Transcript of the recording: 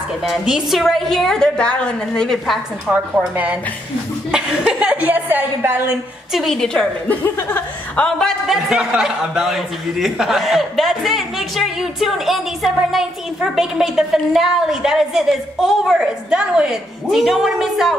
Man. These two right here, they're battling and they've been practicing hardcore, man. Yes, Dad, you're battling to be determined. But that's it. I'm battling TBD. That's it. Make sure you tune in December 19th for Bake and Bake, the finale. That is it. It's over. It's done with. So you don't want to miss out.